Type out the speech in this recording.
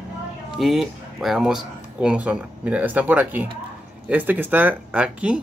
Y veamos cómo son. Mira, están por aquí. Este que está aquí.